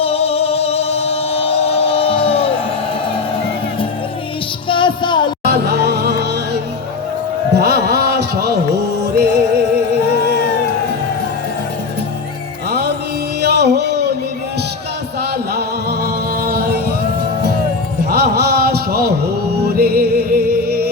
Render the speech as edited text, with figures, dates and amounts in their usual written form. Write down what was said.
রিস্কা চালাই ঢাকা শহরে, আমি অহন রিস্কা চালাই ঢাকা শহরে।